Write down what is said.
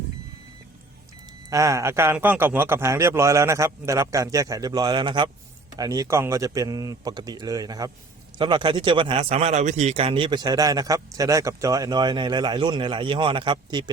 อาการกล้องกลับหัวกลับหางเรียบร้อยแล้วนะครับ ได้รับการแก้ไขเรียบร้อยแล้วนะครับ อันนี้กล้องก็จะเป็นปกติเลยนะครับสำหรับใครที่เจอปัญหาสามารถเอาวิธีการนี้ไปใช้ได้นะครับ ใช้ได้กับจอ Android ในหลาย ๆ รุ่นในหลายยี่ห้อนะครับที่เป็น